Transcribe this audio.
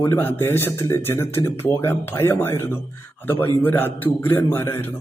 പോലും ആ ദേശത്തിലെ ജനത്തിന് പോകാൻ ഭയമായിരുന്നു. അഥവാ ഇവർ അത്യുഗ്രന്മാരായിരുന്നു.